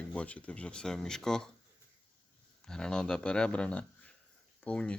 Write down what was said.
Як бачите, вже все в мішках. Гранада перебрана повністю.